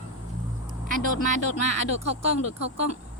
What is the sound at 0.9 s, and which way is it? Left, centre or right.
Speech, right.